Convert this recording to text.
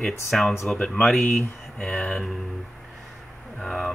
It sounds a little bit muddy, and